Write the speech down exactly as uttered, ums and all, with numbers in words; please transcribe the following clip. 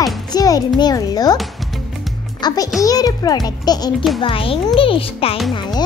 പഠിച്ചു വരുന്നേ ഉള്ളൂ. അപ്പോൾ ഈ ഒരു പ്രൊഡക്റ്റ് എനിക്ക് ഭയങ്കര ഇഷ്ടമായി. നല്ല.